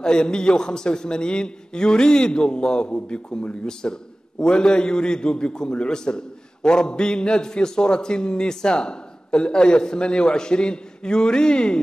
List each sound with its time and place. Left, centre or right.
0.0 s a man's voice: left